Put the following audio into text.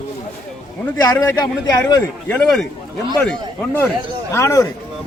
360 360, 70, 80, 90, 400.